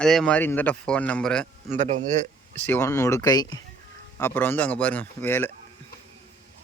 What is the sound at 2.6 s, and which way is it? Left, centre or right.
Speech, centre.